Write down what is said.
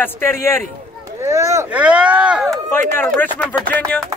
Steady Eddie. Yeah. Fighting out of Richmond, Virginia.